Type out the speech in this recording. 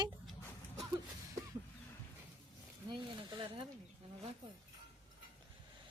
નહીં, એનો કલર સારો ને, એનો વાંકો.